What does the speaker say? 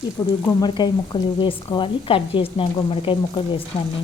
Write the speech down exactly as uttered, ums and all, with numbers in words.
ఇప్పుడు గుమ్మడికాయ ముక్కలు వేసుకోవాలి. కట్ చేసిన గుమ్మడికాయ ముక్కలు వేస్తున్నాను నేను.